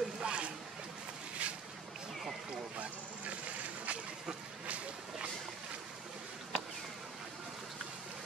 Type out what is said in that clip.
ខុសតួបាទ។